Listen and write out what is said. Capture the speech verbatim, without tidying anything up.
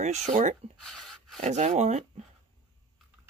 As short as I want.